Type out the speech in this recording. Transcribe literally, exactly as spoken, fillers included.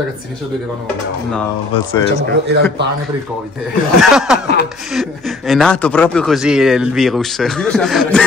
Ragazzini se lo bevevano. No, pazzesco. Diciamo, era il pane per il Covid. È nato proprio così il virus. Il virus è nato.